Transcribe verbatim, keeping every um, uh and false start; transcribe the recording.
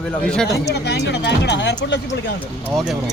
എയർപോർട്ടിൽ വെച്ച് പൊളിക്കാൻ. Okay bro.